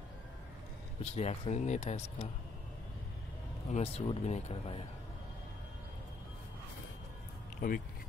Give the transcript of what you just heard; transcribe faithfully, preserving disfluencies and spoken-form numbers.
कुछ रिएक्शन ही नहीं था इसका और मैं शूट भी नहीं कर पाया। अभी।